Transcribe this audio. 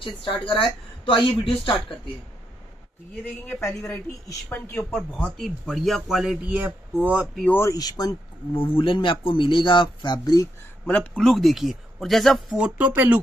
Start करा है। तो आइए वीडियो स्टार्ट करते हैं। तो ये देखेंगे पहली वैरायटी इस्पन के ऊपर बहुत ही बढ़िया क्वालिटी है, प्योर इस्पन वूलन में आपको मिलेगा फैब्रिक, मतलब लुक देखिए, और जैसा फोटो पे लुक।